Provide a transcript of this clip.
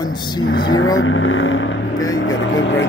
1C0. Okay, you got a good right.